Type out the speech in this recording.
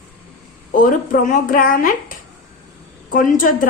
ஒரு ப்ரொமோகிரானட், கொஞ்சம்.